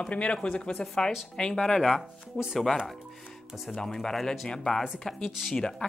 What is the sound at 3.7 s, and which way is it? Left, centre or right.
Speech, centre.